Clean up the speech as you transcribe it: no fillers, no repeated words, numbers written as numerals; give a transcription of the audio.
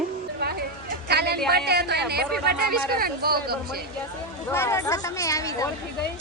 કાલે બર્થડે હતો, એને happy birthday wish કરવાનું બહુ ગમશે. એટલે તમે આવી જાઓ. ઓળખી ગઈ.